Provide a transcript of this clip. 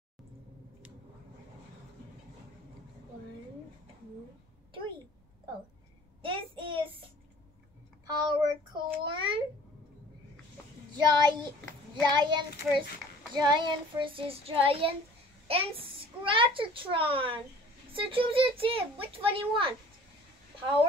1, 2, 3. Oh, this is Powercorn, Giant versus Giant, and Scratchatron. So choose your tip. Which one you want? Power.